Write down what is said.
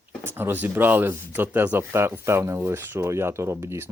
Розібрали, зате впевнились, що Ято робить дійсно.